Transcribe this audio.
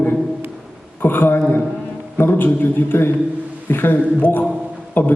Кохання, народжуйте дітей, і хай Бог оберігає.